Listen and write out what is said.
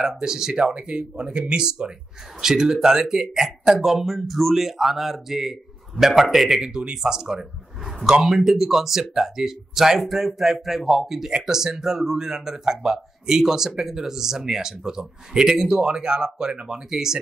আরব দেশে সেটা অনেকে অনেকে মিস করে, সেটা হলো তাদেরকে একটা গভর্নমেন্ট রুলে আনার যে ব্যাপারটা, এটা কিন্তু উনি ফার্স্ট করেন। গভর্নমেন্টের যে কনসেপ্টটা যে tribe tribe tribe tribe হও কিন্তু একটা সেন্ট্রাল রুলের আন্ডারে থাকবা, এই কনসেপ্টটা কিন্তু রাসূল সাল্লাল্লাহু নিয়ে আসেন প্রথম। এটা কিন্তু অনেকে আলাপ করে না বা অনেকে এই।